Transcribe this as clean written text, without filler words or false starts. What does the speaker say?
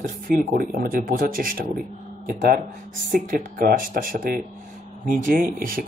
Feel করি, আমরা যদি বোঝার চেষ্টা করি যে তার সিক্রেট ক্রাশ তার সাথে নিজেই এসে।